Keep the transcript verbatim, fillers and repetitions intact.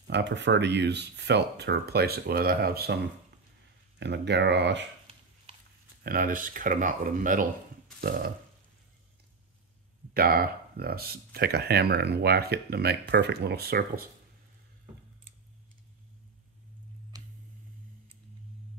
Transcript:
I prefer to use felt to replace it with. I have some in the garage, and I just cut them out with a metal uh, die. I take a hammer and whack it to make perfect little circles.